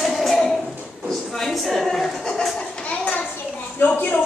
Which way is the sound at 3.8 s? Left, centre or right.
Left.